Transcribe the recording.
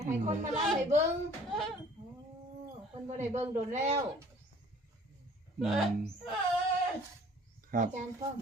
ให้คนมาลำให้เบิ่ง โอ้ คนบ่ได้เบิ่งโดนแล้ว ครับ อาจารย์ป้อม